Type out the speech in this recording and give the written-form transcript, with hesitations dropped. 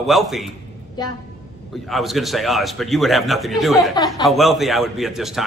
Wealthy. Yeah. I was going to say us, but you would have nothing to do with it. How wealthy I would be at this time.